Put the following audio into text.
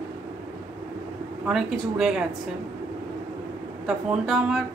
অনেক কিছু উড়ে গেছে। তা ফোনটা আমার।